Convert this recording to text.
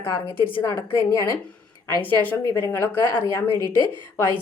കറങ്ങി തിരിച്ച് നടക്കുക തന്നെയാണ്. അതിനുശേഷം വിവരങ്ങളൊക്കെ അറിയാൻ വേണ്ടിയിട്ട്.